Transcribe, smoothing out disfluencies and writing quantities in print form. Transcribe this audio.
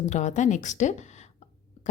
తర్వాత నెక్స్ట్.